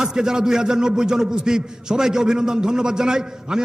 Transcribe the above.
আজকে যারা 2090 জন উপস্থিত সবাইকে অভিনন্দন, ধন্যবাদ জানাই। আমি।